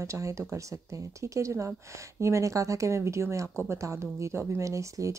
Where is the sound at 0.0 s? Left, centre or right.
Right.